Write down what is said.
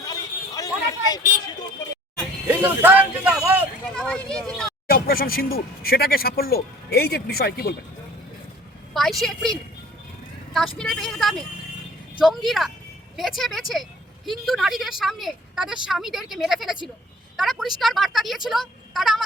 হিন্দুস্তান জিন্দাবাদ। অপারেশন সিন্দুর, সেটাকে সাফল্য, এই যে বিষয় কি বলবেন? 22শে এপ্রিল কাশ্মীরের পেহেলগামে জঙ্গিরা বেছে বেছে হিন্দু নারীদের সামনে তাদের স্বামীদেরকে মেরে ফেলেছিল। তারা পরিষ্কার বার্তা দিয়েছিল, তারা।